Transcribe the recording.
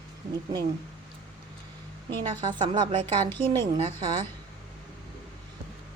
นิดนึง นี่นะคะสำหรับรายการที่1นะคะ